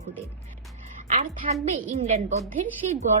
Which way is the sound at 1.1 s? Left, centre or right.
Right.